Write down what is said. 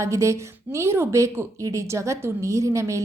ಆಗಿದೆ. ನೀರು ಬೇಕು. ಇಡೀ ಜಗತ್ತು ನೀರಿನ ಮೇಲೆ.